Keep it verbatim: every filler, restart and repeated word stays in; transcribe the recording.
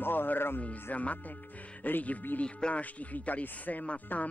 Ohromný zmatek, lidi v bílých pláštích lítali sem a tam.